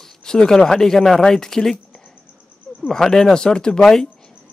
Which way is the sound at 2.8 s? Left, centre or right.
Centre.